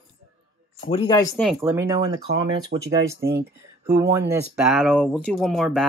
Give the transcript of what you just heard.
What do you guys think? Let me know in the comments what you guys think. Who won this battle? We'll do one more battle.